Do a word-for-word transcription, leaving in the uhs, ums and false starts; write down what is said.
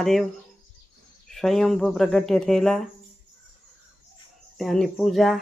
મહાદેવ સ્વયંભૂ પ્રગટ્ય થયેલા, ત્યાંની પૂજા.